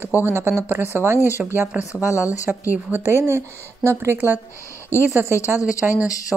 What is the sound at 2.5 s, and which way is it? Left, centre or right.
Speech, centre.